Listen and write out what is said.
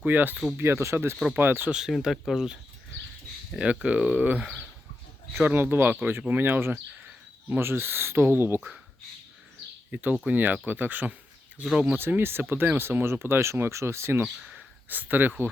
Яструб б'є, то ще десь пропадає, то ще ж він так кажуть, як чорна вдова, коротше, поміняв вже, може, 100 голубок. І толку ніякого. Так що зробимо це місце, подивимося, може, в подальшому, якщо сіно стриху.